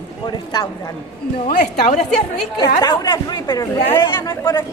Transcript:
Por Estaura. No, Estaura sí es Ruiz, claro. Estaura es Ruiz, pero ella no es por